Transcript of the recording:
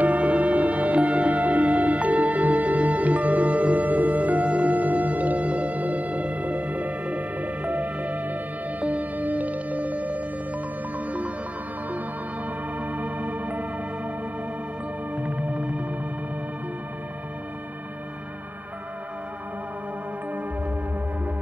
(no speech)